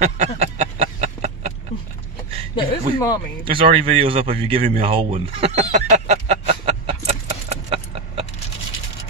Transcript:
No, this is mommy. There's already videos up of you giving me a whole one.